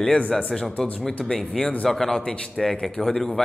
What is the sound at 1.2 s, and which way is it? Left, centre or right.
A man's voice, centre.